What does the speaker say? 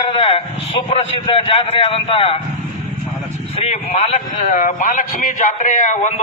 ಸುಪ್ರಸಿದ್ಧ ಜಾತ್ರೆಯಾದಂತ ಶ್ರೀ ಮಹಾಲಕ್ಷ್ಮಿ ಜಾತ್ರೆಯ ಒಂದು.